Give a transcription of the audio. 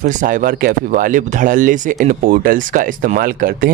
फिर cyber cafe वाले धड़ल्ले से इन पोर्टल्स का इस्तेमाल करते हैं।